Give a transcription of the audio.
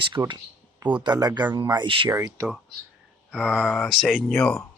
Ko po talagang ma-share ito sa inyo.